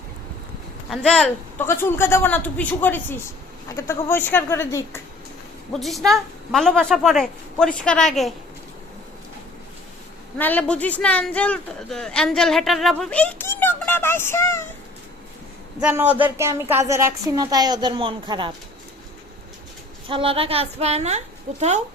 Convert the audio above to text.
Angel, তোকে চুলকে দেবো না, তুই পিছু করেছিস, আগে তোকে পরিষ্কার করে দিক, বুঝিস না? ভালোবাসা পরে, পরিষ্কার আগে, নাহলে বুঝিস না অ্যাঞ্জেল, অ্যাঞ্জেল হেটাররা বলবে এই কি নোংরা বাসা, যেন ওদেরকে আমি কাজে রাখছি না তাই ওদের মন খারাপ। শালারা কাজ পায় না কোথাও।